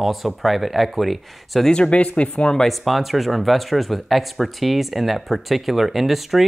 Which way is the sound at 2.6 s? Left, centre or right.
Centre.